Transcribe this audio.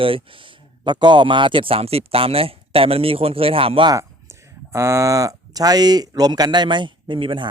เลย แล้วก็มา730ตามนะ แต่มันมีคนเคยถามว่า ใช้รวมกันได้ไหม ไม่มีปัญหา